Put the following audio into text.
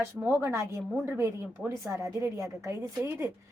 மோகன் ஆகிய 3 பேரையும் போலீசார் அதிரடியாக கைது செய்து.